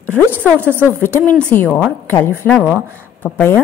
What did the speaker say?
Rich sources of vitamin C are cauliflower, papaya.